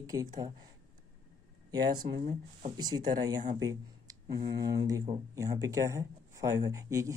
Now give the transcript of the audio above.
एक था, यह समझ में। अब इसी तरह यहाँ पे देखो, यहाँ पे क्या है, 5 है। ये।